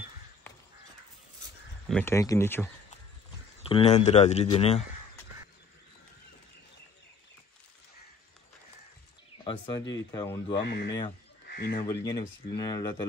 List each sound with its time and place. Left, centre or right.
1.9 s speech: centre
3.6 s speech: left
9.4 s bird: centre
10.1 s speech: centre
10.6 s speech: left
11.4 s crow: left
11.8 s speech: centre